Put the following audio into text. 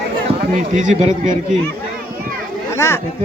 Shri TG Bharat గారికి.